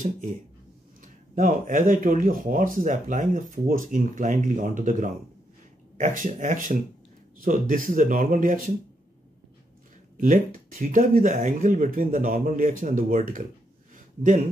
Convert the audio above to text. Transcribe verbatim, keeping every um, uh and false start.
A. Now, as I told you, horse is applying the force inclinedly onto the ground. Action, action. So this is a normal reaction. Let theta be the angle between the normal reaction and the vertical. Then